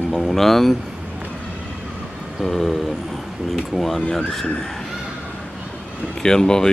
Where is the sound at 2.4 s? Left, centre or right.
Centre.